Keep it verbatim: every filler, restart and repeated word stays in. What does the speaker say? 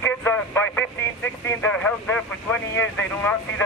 Kids are by fifteen, sixteen, they're held there for twenty years. They do not see their